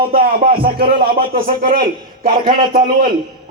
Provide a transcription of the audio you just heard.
होता, आबा असा करल, आबा तसं करल, कारखाना चालवल.